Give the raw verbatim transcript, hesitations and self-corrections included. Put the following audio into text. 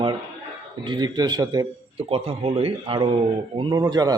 আমার ডিরেক্টরের সাথে তো কথা হলোই, আরও অন্য অন্য যারা।